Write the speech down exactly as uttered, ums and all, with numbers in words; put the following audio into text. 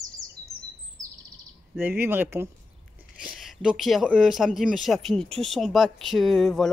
Vous avez vu, il me répond. Donc hier, euh, samedi, monsieur a fini tout son bac, euh, voilà.